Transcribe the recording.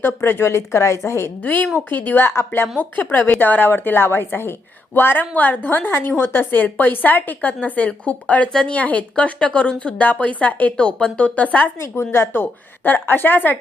तो प्रज्वलित करायचा आहे. द्विमुखी दिवा आपल्या मुख्य प्रवेशद्वारावरती लावायचा आहे. वारंवार धनहानी होत असेल, पैसा टिकत नसेल, खूप अडचणी आहेत, कष्ट करून सुद्धा पैसा येतो पण तो तसाच निघून जातो, तर अशासाठी.